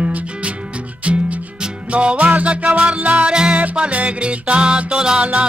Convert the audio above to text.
No vas a acabar la arepa, le grita toda la